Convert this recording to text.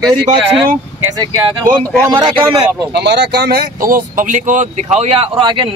मेरी बात सुनो, कैसे क्या अगर वो हमारा काम है, हमारा काम है तो वो पब्लिक को दिखाओ या और आगे।